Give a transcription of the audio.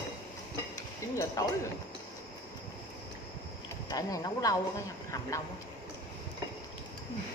9 giờ tối rồi. Tại này nấu lâu quá cả nhà, hầm lâu quá.